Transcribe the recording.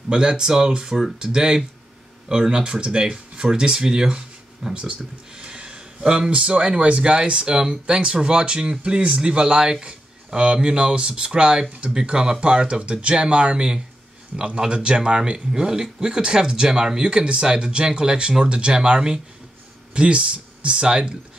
But that's all for today. Or not for today, for this video. I'm so stupid. So anyways, guys, thanks for watching. Please leave a like, you know, subscribe to become a part of the Gem Army. Not the Gem Army. Well, we could have the Gem Army. You can decide, the Gem Collection or the Gem Army. Please decide.